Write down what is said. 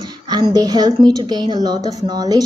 And they helped me to gain a lot of knowledge.